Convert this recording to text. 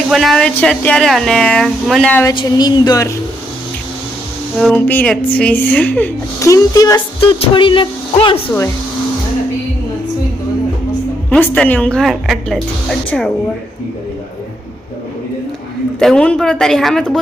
બનાવે છે અત્યારે અને મને આવે છે નીંદર. હવે હું પીને જ સુઈશ. કિંમતી વસ્તુ છોડીને કોણ સુવે? મસ્તની ઊંઘ, હા, એટલે જ. અચ્છા હુઆ તો હું પર તારી સામે તો.